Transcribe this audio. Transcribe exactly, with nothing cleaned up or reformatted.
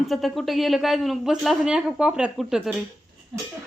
आमचं तर कुठं गेलं काय जणू, बसला असं नाही एका कोपऱ्यात कुठं तरी.